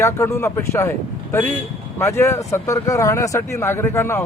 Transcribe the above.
याकडून अपेक्षा आहे. तरी माझे सतर्क राहण्यासाठी नागरिकांना.